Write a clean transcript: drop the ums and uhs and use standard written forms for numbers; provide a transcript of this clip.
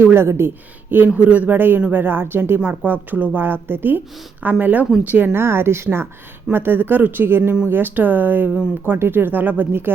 ಉಳ್ಳಾಗಡ್ಡಿ ಏನು ಹುರಿಯೋದು ಬೇಡ, ಏನು ಬೇಡ, ಅರ್ಜೆಂಟಿಗೆ ಮಾಡ್ಕೊಳಕ್ಕೆ ಚಲೋ ಭಾಳ ಆಗ್ತೈತಿ. ಆಮೇಲೆ ಹುಣ್ಸೆಹಣ್ಣು, ಅರಿಶಿನ ಮತ್ತು ಅದಕ್ಕೆ ರುಚಿಗೆ ನಿಮ್ಗೆ ಎಷ್ಟು ಕ್ವಾಂಟಿಟಿ ಇರ್ತಾವಲ್ಲ ಬದ್ನಿಕಾಯಿ.